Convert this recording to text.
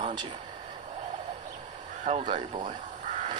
Aren't you? How old are you, boy?